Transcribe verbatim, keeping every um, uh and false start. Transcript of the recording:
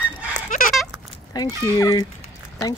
Thank you. Thank